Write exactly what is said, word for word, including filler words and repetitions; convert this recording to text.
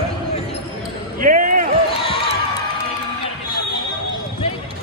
Yeah!